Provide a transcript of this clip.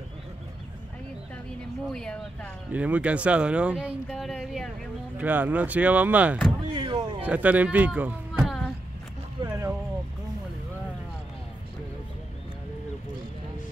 Ahí está, viene muy agotado. Viene muy cansado, ¿no? 30 horas de viaje, momento. Claro, no llegaban más. Ya están en pico. Pero, ¿cómo le va? Pero, cómo me alegro por usted.